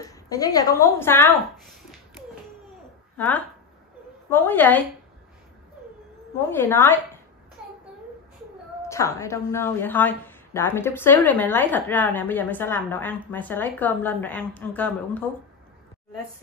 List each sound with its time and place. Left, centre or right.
0.0 s a woman's voice: centre
3.2 s a woman's voice: centre
6.3 s a woman's voice: centre
8.8 s a woman's voice: centre